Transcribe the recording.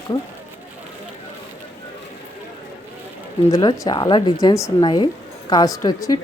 ఇందులో చాలా డిజైన్స్ ఉన్నాయి. కాస్ట్ వచ్చి